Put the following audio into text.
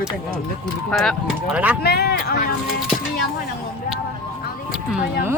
พอแล้ว พอแล้วนะ แม่เอายำเลยมียำหอยนางรมด้วยป่ะ อืม